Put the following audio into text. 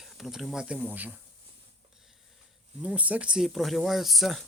Протримати можу. Ну, секції прогріваються.